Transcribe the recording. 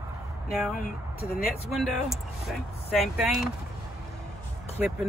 Now to the next window, same thing, clipping.